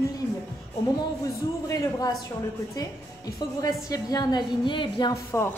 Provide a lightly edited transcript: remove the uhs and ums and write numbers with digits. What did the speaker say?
Ligne. Au moment où vous ouvrez le bras sur le côté, il faut que vous restiez bien aligné et bien fort.